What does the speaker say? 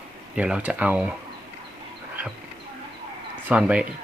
เดี๋ยวเราจะเอา ครับ ซ่อนไว้